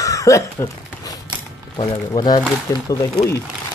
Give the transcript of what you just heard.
Pala, 110 to guys. Uy!